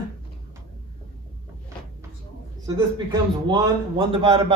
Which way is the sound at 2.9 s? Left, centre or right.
Centre.